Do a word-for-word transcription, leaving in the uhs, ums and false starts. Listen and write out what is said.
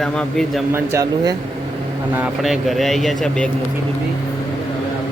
રામાપીર જમવાનું ચાલુ છે અને આપણે ઘરે આવી ગયા છે, બેગ મૂકી દીધી. હવે.